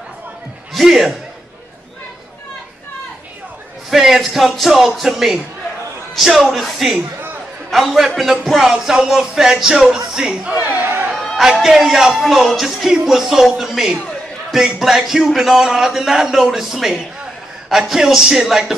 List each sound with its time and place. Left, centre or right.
0.7 s a man's voice: centre
3.9 s a man's voice: centre
8.2 s music: centre
10.7 s chatter: right
11.6 s music: centre
14.5 s a man's voice: centre
17.6 s music: centre